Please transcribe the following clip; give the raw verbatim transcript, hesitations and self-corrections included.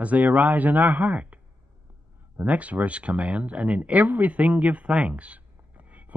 as they arise in our heart. The next verse commands, and in everything give thanks.